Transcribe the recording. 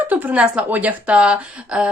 Принесла одяг та.